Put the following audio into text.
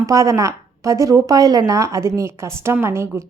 సంపాదన 10 రూపాయలైనా అది నీ కష్టం అని గుర్తు.